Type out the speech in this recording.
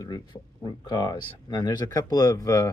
The root cause. And there's a couple of